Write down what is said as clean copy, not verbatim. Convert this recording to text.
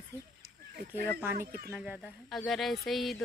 देखिएगा पानी कितना ज़्यादा है। अगर ऐसे ही।